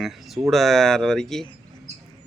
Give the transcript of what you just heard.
சூடாகிற வரைக்கும்.